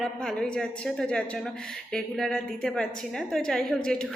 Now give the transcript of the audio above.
ভালোই যাচ্ছে, তো যার জন্য রেগুলার আর দিতে পারছি না। তো যাই হোক, যেটুকু।